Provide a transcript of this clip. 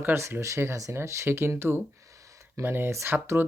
সরকার ছিল শেখ হাসিনা, সে কিন্তু মানে ছাত্র।